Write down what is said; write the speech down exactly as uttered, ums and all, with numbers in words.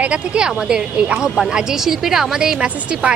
জায়গা থেকে আমাদের এই আহ্বান। আর যে শিল্পীরা আমাদের এই মেসেজটি পায়।